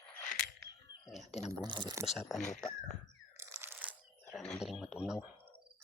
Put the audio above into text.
Ayan, tinabunan hanggat basa pa ang lupa para madaling matunaw.